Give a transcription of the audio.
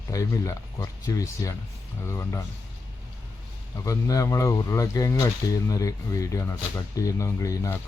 ടൈമില്ല, കുറച്ച് ബിസിയാണ്, അതുകൊണ്ടാണ്. അപ്പോൾ ഇന്ന് നമ്മൾ ഉരുളക്കിഴങ്ങ് കട്ട് ചെയ്യുന്നൊരു വീഡിയോ ആണ് കേട്ടോ. കട്ട് ചെയ്യുന്നതും ക്ലീൻ.